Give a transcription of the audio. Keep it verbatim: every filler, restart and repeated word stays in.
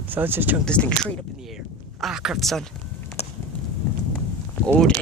So let's just chunk this thing straight up in the air. Ah, crap, son. Oh,